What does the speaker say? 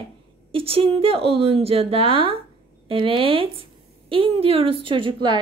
İçinde olunca da evet, in diyoruz çocuklar.